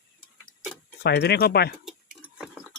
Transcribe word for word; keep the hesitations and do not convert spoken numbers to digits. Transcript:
ใส่ตัวนี้เข้าไป